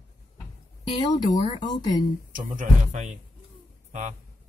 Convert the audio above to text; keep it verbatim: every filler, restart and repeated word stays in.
Tail door open. 准不准这个翻译？啊？